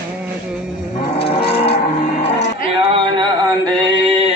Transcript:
ज्ञान अंधे।